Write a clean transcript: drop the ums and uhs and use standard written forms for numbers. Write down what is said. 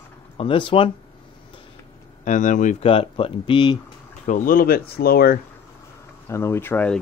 on this one. And then we've got button B to go a little bit slower, and then we try it